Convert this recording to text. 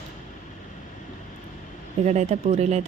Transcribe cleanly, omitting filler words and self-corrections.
ఇక్కడైతే పూరీలు అయితే.